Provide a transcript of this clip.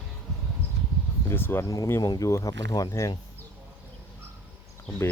อยู่สวนบ่มีหม่องอยู่ครับ มันฮ้อนแฮง เบร